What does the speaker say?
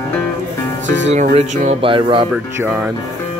This is an original by Robert John.